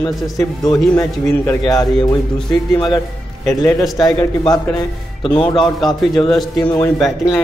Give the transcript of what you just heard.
में से सिर्फ 2 ही मैच विन करके आ रही है। वहीं दूसरी टीम अगर एडिलेड स्ट्राइकर की बात करें तो नो डाउट काफ़ी ज़बरदस्त टीम है। वहीं बैटिंग।